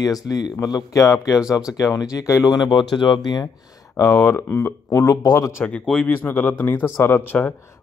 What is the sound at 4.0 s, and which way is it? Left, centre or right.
Speech, left.